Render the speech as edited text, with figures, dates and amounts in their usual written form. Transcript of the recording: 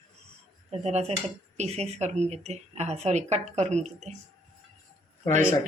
तर जरासं असं पीसेस करून घेते, हा सॉरी, कट करून घेते. फ्रायसाठी.